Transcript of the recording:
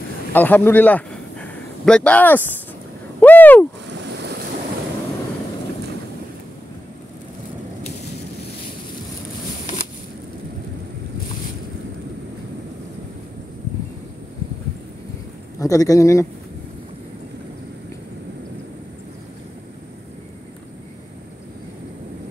Alhamdulillah. Black bass. Woo! Angkat ikannya, Nino.